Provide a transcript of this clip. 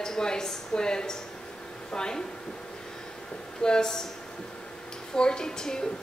Y squared prime plus 42.